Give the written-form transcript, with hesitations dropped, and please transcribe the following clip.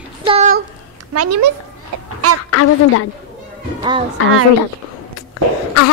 So, my name is I wasn't done. Oh, sorry. I wasn't done.